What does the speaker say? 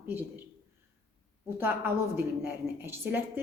biridir. Buta alov dilimlərini əks elətdirir.